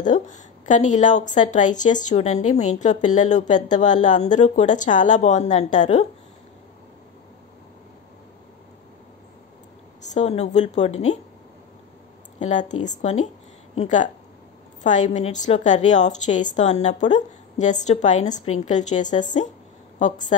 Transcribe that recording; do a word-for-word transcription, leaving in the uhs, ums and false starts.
కానీ ఇలా ఒకసారి ట్రై చేసి చూడండి, మీ ఇంట్లో పిల్లలు పెద్దవాళ్ళు అందరూ కూడా చాలా బాగుందంటారు. సో నువ్వుల పొడిని ఇలా తీసుకొని ఇంకా ఫైవ్ మినిట్స్లో కర్రీ ఆఫ్ చేస్తాం అన్నప్పుడు జస్ట్ పైన స్ప్రింకిల్ చేసేసి ఒకసారి.